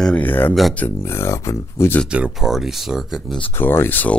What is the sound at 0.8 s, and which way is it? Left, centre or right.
Speech, left.